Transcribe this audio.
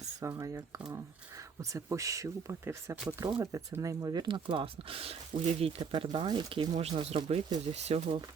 Краса яка. Оце пощупати, все потрогати, це неймовірно класно. Уявіть тепер, да, який можна зробити зі всього.